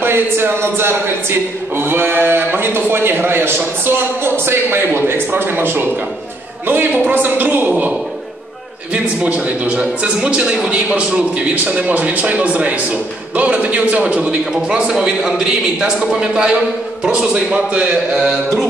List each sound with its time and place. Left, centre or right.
0.0 s speech: right
8.9 s a man's voice: right